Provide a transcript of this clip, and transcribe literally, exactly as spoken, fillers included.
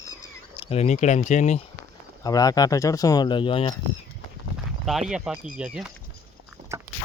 એટલે નીકળે એમ છે નહીં. આપણે આ કાંઠો ચડશું એટલે જો અહીંયા તાળિયા પાકી ગયા છે.